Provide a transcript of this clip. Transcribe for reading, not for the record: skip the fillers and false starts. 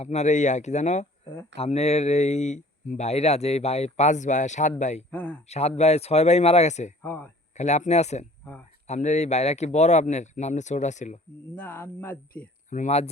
আপনার এই কি জানো, হ্যাঁ। আপনার এই ভাইরা যে ভাই পাঁচ ভাই সাত ভাই, হ্যাঁ। সাত ভাই ছয় ভাই মারা গেছে, হ্যাঁ। খালি আপনি আছেন। হ্যাঁ। আপনার এই ভাইরা কি বড় আপনার না আপনি ছোট ছিল? না, আমি মাঝ। আপনি মাঝ।